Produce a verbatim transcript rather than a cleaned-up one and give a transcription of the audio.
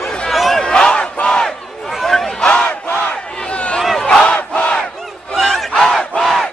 Our park! Our park! Our park! Our park!